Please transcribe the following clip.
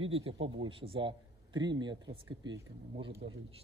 Видите, побольше, за 3 метра с копейками, может, даже и 4.